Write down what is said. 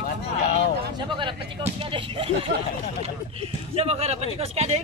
Mati kau. Siapa kau dapat kau si Kading? Siapa kau dapat kau si Kading?